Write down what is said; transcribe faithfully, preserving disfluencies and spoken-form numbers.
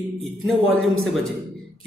इतने वॉल्यूम से बजे।